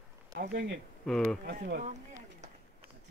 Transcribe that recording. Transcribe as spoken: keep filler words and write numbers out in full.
आप कहेंगे? हम्म। आशीर्वाद।